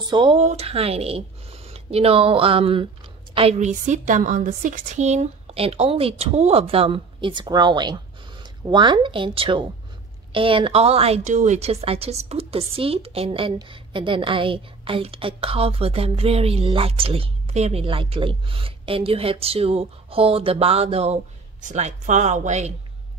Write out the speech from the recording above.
So tiny. You know, I reseed them on the 16th, and only two of them is growing. 1 and 2. And all I do is I just put the seed and then I cover them very lightly, very lightly. And you have to hold the bottle like far away.